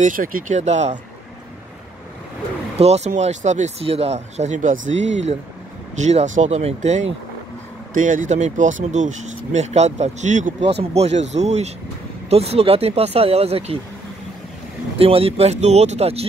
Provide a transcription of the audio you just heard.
Trecho aqui que é da próximo à travessia da Jardim Brasília, Girassol também tem. Tem ali também próximo do Mercado Tatico, próximo do Bom Jesus. Todo esse lugar tem passarelas aqui. Tem um ali perto do outro Tatico.